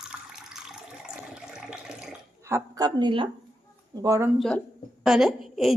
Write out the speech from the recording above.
Half cup নিলাম গরম জল। এবারে এই